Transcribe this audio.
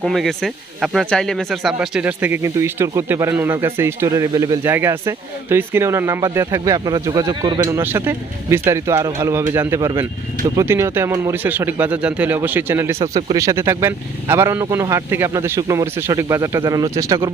কমে গেছে। আপনারা চাইলে মেসার্স আব্বাস ট্রেডার্স থেকে কিন্তু স্টোর করতে পারেন, ওনার কাছে স্টোরের অ্যাভেলেবেল জায়গা আছে। তো স্ক্রিনে ওনার নাম্বার দেওয়া থাকবে, আপনারা যোগাযোগ করবেন ওনার সাথে, বিস্তারিত আরও ভালোভাবে জানতে পারবেন। তো প্রতিনিয়ত এমন মরিচের সঠিক বাজার জানতে হলে অবশ্যই চ্যানেলটি সাবস্ক্রাইব করে সাথে থাকবেন। আবার অন্য কোনো হাট থেকে আপনাদের শুকনো মরিচের সঠিক বাজারটা জানানোর চেষ্টা করব।